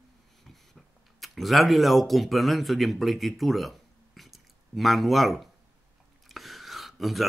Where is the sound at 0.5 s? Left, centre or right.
Centre.